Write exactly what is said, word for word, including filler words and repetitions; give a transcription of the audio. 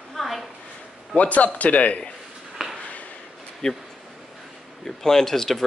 Hi. What's up today? Your, your plant has diverted.